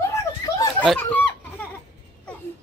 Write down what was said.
এই।